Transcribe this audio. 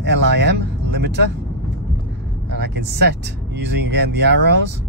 LIM, limiter, and I can set using again the arrows.